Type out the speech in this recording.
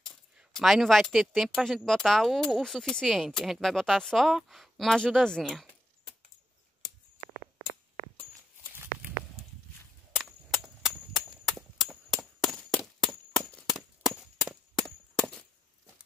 Mas não vai ter tempo pra gente botar o suficiente. A gente vai botar só uma ajudazinha.